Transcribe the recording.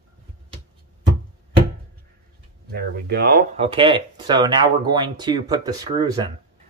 There we go. Okay, so now we're going to put the screws in.